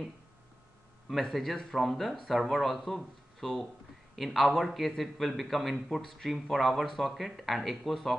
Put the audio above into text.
messages from the server also. So in our case it will become input stream for our socket, and echo